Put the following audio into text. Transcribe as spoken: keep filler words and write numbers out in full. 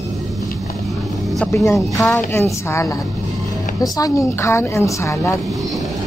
Sabi niya, can and salad. Nasaan yung can and salad?